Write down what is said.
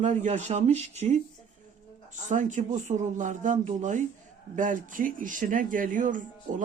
Yaşamış ki sanki bu sorunlardan dolayı belki işine geliyor.